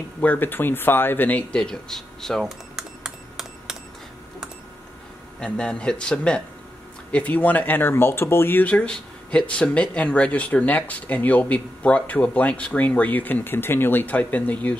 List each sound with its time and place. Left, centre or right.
0.2 s speech: left; by 2.4 s centre
2.4 s cash register: centre
5.4 s speech: centre